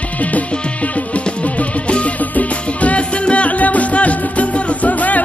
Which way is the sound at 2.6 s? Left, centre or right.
Left.